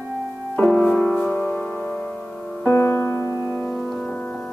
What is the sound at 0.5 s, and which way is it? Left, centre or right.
Music, centre.